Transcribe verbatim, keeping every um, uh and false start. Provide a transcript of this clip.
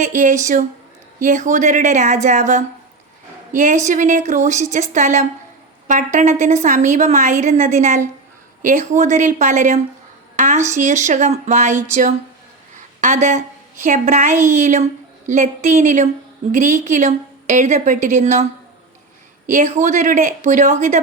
യേശു യഹൂദരുടെ രാജാവ്. യേശുവിനെ ക്രൂശിച്ച സ്ഥലം പട്ടണത്തിന് സമീപമായിരുന്നതിനാൽ യഹൂദരിൽ പലരും ആ ശീർഷകം വായിച്ചു. അത് ഹെബ്രായയിലും ലത്തീനിലും ഗ്രീക്കിലും എഴുതപ്പെട്ടിരുന്നു. യഹൂദരുടെ പുരോഹിത.